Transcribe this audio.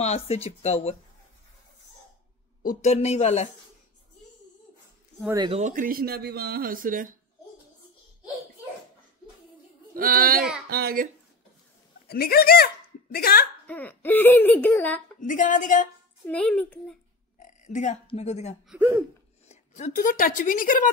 मांस से चिपका हुआ, उतरने ही वाला है। वो देखो, वो कृष्णा भी वहां हंस रहा है। आ गया, निकल गया। दिखा, नहीं निकला। दिखा दिखा, नहीं निकला। दिखा मेरे को दिखा। तू तो टच भी नहीं करवा।